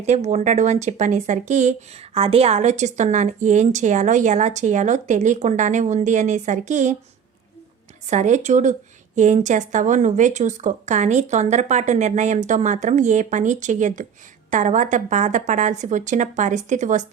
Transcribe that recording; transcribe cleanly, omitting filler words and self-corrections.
ఉండడు అని చెప్పనేసరికి అదే ఆలోచిస్తున్నాను, ఏం చేయాలో ఎలా చేయాలో తెలియకుండానే ఉంది అనేసరికి, సరే చూడు ఏం చేస్తావో నువ్వే చూసుకో, కానీ తొందరపాటు నిర్ణయంతో మాత్రం ఏ పని చెయ్యొద్దు, తర్వాత బాధపడాల్సి వచ్చిన పరిస్థితి వస్తుంది.